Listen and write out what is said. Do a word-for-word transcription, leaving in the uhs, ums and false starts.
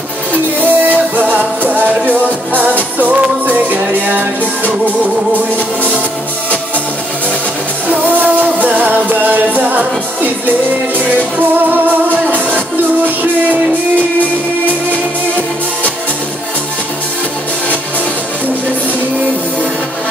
Небо порвет от солнца горячих струй, словно бальзам излечит боль души. Ты прости меня.